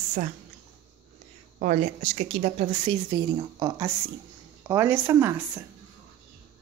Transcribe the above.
Olha, acho que aqui dá pra vocês verem, ó, assim. Olha essa massa.